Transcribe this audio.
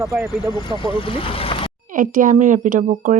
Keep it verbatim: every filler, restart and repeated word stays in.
পৰা rapid' book নকৰোঁ বুলি। এতিয়া আমি ৰেপিড' বুক কৰি।